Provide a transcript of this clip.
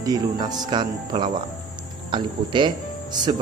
Dilunaskan pelawak Alif Puteh.